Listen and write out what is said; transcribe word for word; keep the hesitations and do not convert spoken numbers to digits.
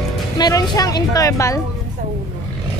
Meron siyang interval. Sa ulo.